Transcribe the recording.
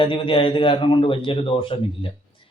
ആയത് കാരണം കൊണ്ട് വലിയൊരു ദോഷമില്ല.